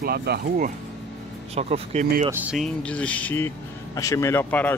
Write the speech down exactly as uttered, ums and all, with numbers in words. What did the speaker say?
Lado da rua, só que eu fiquei meio assim, desisti, achei melhor parar.